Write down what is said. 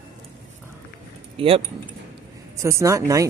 Yep. So it's not 19.